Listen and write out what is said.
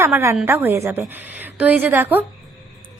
আমার রান্নাটা হয়ে যাবে। তো এই যে দেখো।